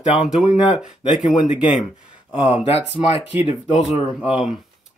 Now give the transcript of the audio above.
Down doing that, they can win the game. That's my key to those are.